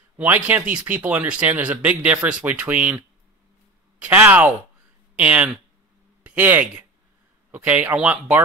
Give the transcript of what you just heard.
Why can't these people understand there's a big difference between cow and pig? Okay, I want